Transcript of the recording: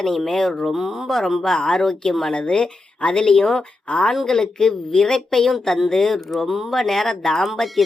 அத்தனையுமே ரொம்ப ரொம்ப ஆரோக்கியமானது. அதுலேயும் ஆண்களுக்கு விரைப்பையும் தந்து ரொம்ப நேரம் தாம்பத்திய.